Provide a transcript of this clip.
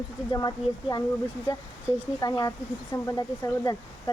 अनुसूचित जमाती, ST आणि OBCच्या शैक्षणिक आणि आर्थिक हितसंबंधाचे संवर्धन.